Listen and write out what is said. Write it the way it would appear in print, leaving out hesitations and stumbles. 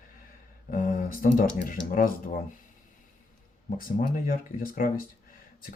Стандартні режими. Раз, два. Максимальна яскравість.